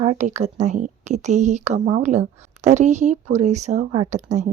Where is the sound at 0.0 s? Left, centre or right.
Right.